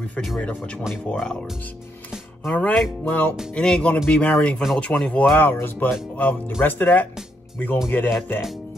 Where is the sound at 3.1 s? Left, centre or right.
Left.